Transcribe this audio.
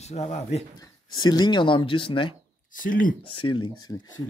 Precisava ver. Cilim é o nome disso, né? Cilim. Cilim, cilim.